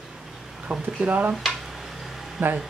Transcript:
Không thích cái đó lắm. Đây.